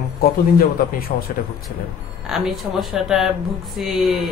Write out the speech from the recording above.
কতদিন যাবত আপনি এই সমস্যাটা ভুগছিলেন? আমি সমস্যাটা ভুগছি।